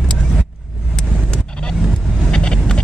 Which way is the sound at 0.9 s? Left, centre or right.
Centre.